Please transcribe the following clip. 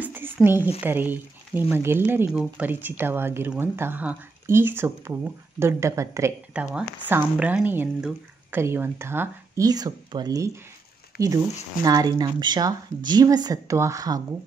ನಮಸ್ತೆ ಸ್ನೇಹಿತರೆ, ನಿಮಗೆಲ್ಲರಿಗೂ ಪರಿಚಿತವಾಗಿರುವಂತಹ ಈ ಸೊಪ್ಪು ದೊಡ್ಡಪತ್ರೆ ಅಥವಾ ಸಾಂಬ್ರಾಣಿ ಎಂದು ಕರೆಯುವಂತಹ ಈ ಸೊಪ್ಪಲ್ಲಿ ಇದು ನಾರಿನಾಂಶ, ಜೀವಸತ್ವ ಹಾಗೂ.